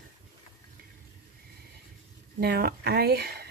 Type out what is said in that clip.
Now, I